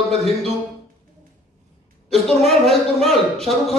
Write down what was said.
Met Hindoe. Is normaal, bhai, is normaal. Shah Rukh.